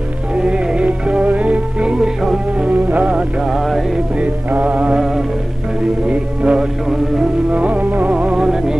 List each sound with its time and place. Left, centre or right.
0.3 s music: right
1.9 s music: centre
2.7 s music: right
3.4 s music: centre
4.6 s music: right
6.0 s music: centre
7.5 s music: right; by 8.7 s centre